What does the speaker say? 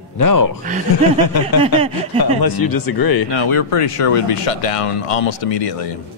No. Unless you disagree. No, we were pretty sure we'd be shut down almost immediately.